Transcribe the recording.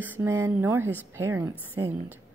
This man nor his parents sinned,